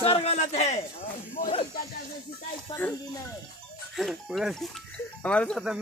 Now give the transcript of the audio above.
गलत है। मोदी चाचा से शिकायत करूंगी मैं। हमारे साथ।